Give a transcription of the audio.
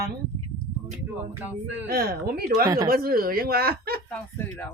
ง มีดวงต้องซื้อ เออ บ่มีดวงก็บ่ซื้อยังว่า ต้องซื้อแล้ว